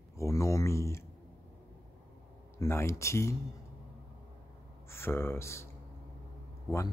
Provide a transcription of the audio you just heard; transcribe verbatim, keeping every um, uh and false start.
Deuteronomy nineteen, verse one.